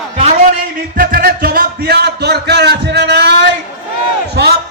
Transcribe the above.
কারণ এই মিথ্যাচারের জবাব দেওয়ার দরকার আছে না নাই? সব।